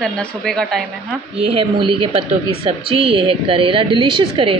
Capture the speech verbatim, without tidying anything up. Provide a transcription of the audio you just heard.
करना, सुबह का टाइम है। हाँ, ये है मूली के पत्तों की सब्जी, ये है करेला, डिलीशियस करेला।